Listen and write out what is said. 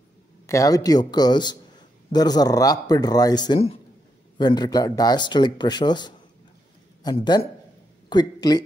cavity occurs, there is a rapid rise in ventricular diastolic pressures and then quickly